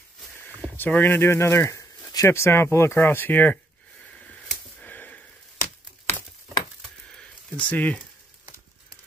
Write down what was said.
So we're going to do another chip sample across here. You can see.